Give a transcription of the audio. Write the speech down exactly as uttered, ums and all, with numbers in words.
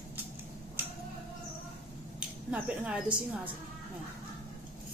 ꯅꯥꯄꯦꯠ ꯉꯥꯏꯗ ꯁꯤ ꯉꯥꯁꯦ ꯃꯌꯥꯝ꯫